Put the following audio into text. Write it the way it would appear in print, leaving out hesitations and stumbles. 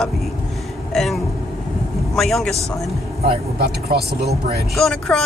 And my youngest son. All right, we're about to cross the little bridge. Going across.